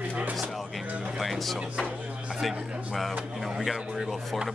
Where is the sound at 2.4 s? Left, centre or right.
Centre.